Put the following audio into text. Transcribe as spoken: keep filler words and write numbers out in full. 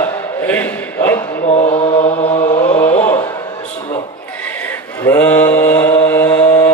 إلا الله. لا.